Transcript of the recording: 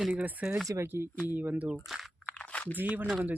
ಜನಗಳ ಸಹಜವಾಗಿ ಈ ಒಂದು ಜೀವನ ಒಂದು.